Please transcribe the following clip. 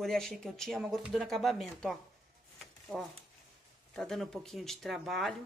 Achei que eu tinha, mas agora tô dando acabamento, ó. Ó, tá dando um pouquinho de trabalho.